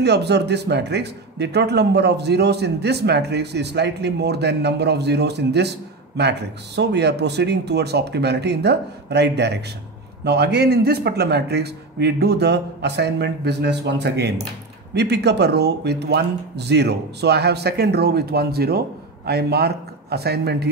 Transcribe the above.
Observe this matrix, the total number of zeros in this matrix is slightly more than number of zeros in this matrix. So we are proceeding towards optimality in the right direction. Now again in this particular matrix, we do the assignment business once again. We pick up a row with 1 0. So I have second row with 1 0. I mark assignment here.